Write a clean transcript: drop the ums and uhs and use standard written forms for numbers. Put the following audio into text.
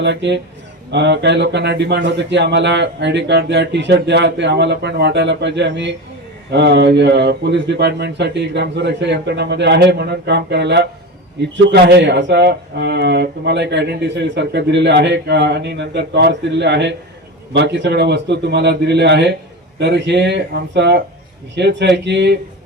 की काही लोकांना डिमांड होतं की आम्हाला ID card द्या, टी शर्ट द्या, ते आम्हाला पण वाटायला पाहिजे आम्ही पोलीस डिपार्टमेंटसाठी ग्रामसुरक्षा यंत्रणामध्ये आहे म्हणून काम करायला इच्छुक आहे, असा तुम्हाला एक आयडेंटिटी सारखं दिलेलं आहे का आणि नंतर टॉर्च दिलेले आहे, बाकी सगळ्या वस्तू तुम्हाला दिलेल्या आहे. तर हे आमचा हेच आहे की.